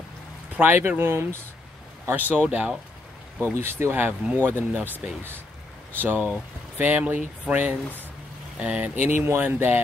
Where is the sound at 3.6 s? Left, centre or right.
Right.